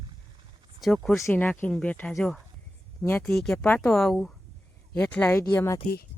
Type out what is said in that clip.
જો ખુરશી નાખીને બેઠા, જો ત્યાંથી કે પાતો આવું હેઠલા આઈડિયામાંથી.